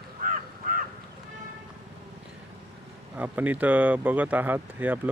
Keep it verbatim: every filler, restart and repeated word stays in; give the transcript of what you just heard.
आपण इथं बघत आहात हे आपलं.